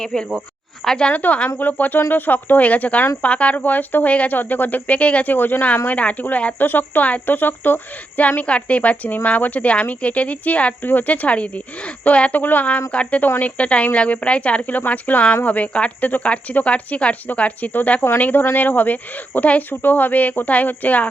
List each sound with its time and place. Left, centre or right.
0.0 s speech: centre
1.1 s speech: left